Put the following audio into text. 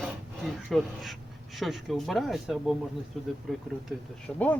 Ці щочки вбираються, або можна сюди прикрутити шаблон.